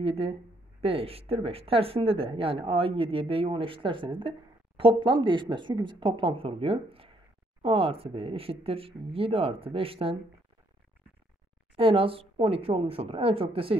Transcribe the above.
7, B eşittir 5. Tersinde de yani A'yı 7'ye B'yi 10 eşitlerseniz de toplam değişmez. Çünkü bize toplam soruluyor. A artı B eşittir 7 artı 5'ten en az 12 olmuş olur. En çok deseydi.